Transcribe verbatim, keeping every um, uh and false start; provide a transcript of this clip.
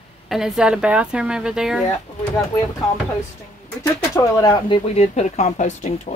And is that a bathroom over there? Yeah, we got we have a composting. We took the toilet out and did we did put a composting toilet.